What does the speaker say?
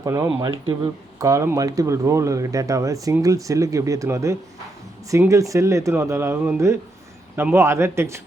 பண்ணுவோம்? மல்டிபிள் காலம், multiple role இருக்க டேட்டாவை சிங்கிள் செல்லுக்கு எப்படி எடுத்துன்னு வந்து, சிங்கிள் செல் எடுத்துன்னு வந்தாலும் வந்து நம்ம அதர் டெக்ஸ்ட்.